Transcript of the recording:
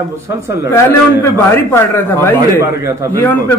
मुसलसल पहले उन पे भारी पड़ रहा था भाई, पड़ गया था ये उन पे।